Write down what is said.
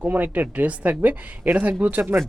Common একটা dress থাকবে। এটা থাকবে হচ্ছে আপনার।